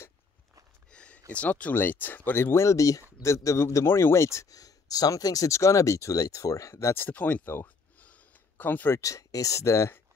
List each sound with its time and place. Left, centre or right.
0.9 s a sound: centre
1.3 s speech: left
2.5 s speech: left
4.5 s speech: left
7.0 s speech: left
7.6 s a sound: left
9.0 s speech: left